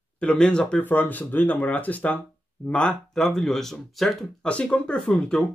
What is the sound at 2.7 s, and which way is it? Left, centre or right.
Speech, left.